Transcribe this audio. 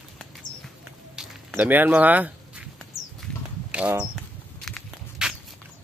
Damihan mo ha. Oh.